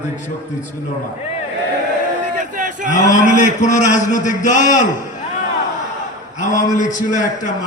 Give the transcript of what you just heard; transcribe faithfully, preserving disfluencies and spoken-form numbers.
শক্তি ছিল না। আওয়ামী লীগ কোন রাজনৈতিক দল, আওয়ামী লীগ ছিল একটা।